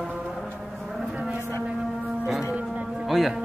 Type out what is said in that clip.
Oh iya.